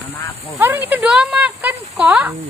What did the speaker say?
Orang itu doa makan kok.